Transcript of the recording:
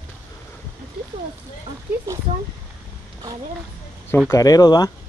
Aquí sí son careros. Son careros, ¿va?